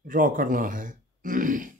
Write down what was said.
Draw करना है।